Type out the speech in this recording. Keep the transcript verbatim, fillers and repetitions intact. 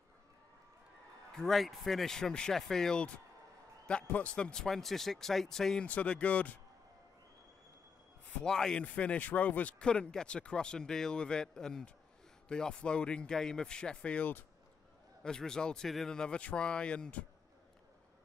Great finish from Sheffield. That puts them twenty-six eighteen to the good. Flying finish. Rovers couldn't get across and deal with it, and the offloading game of Sheffield has resulted in another try, and